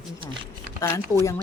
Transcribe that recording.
นี่ค่ะ ตอนนั้นปูยังไม่